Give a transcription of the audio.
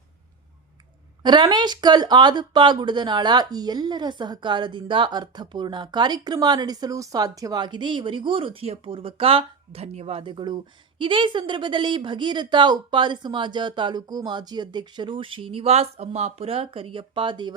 ರಮೇಶ್ ಕಲ್, ಆದಪ್ಪ ಗುಡದನಾಳ ಈ ಎಲ್ಲರ ಸಹಕಾರದಿಂದ ಅರ್ಥಪೂರ್ಣ ಕಾರ್ಯಕ್ರಮ ನಡೆಸಲು ಸಾಧ್ಯವಾಗಿದೆ. ಇವರಿಗೂ ಹೃದಯಪೂರ್ವಕ ಧನ್ಯವಾದಗಳು. ಇದೇ ಸಂದರ್ಭದಲ್ಲಿ ಭಗೀರಥ ಉಪ್ಪಾರ ಸಮಾಜ ತಾಲೂಕು ಮಾಜಿ ಅಧ್ಯಕ್ಷರು ಶ್ರೀನಿವಾಸ್ ಅಮ್ಮಾಪುರ, ಕರಿಯಪ್ಪ ದೇವ.